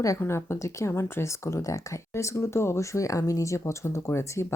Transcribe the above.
এখন আপনাদেরকে আমার ড্রেসগুলো দেখাই। ড্রেসগুলো তো অবশ্যই আমি নিজে পছন্দ করেছি।